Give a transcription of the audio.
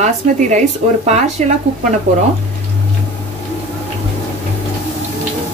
Basmati rice ஒரு பார்ஷியலாக cook பண்ண போகிறோம்.